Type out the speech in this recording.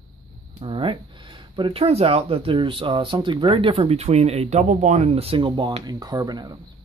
All right, but it turns out that there's something very different between a double bond and a single bond in carbon atoms.